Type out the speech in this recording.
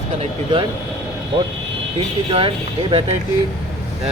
মাঝখানে একটি জয়েন্ট, মোট তিনটি জয়েন্ট। এই ব্যাটারিটি।